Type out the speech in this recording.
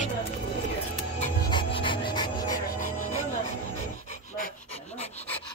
Over here. Over there. Mama. Ma, come on.